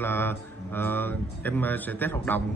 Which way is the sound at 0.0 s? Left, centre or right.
Centre.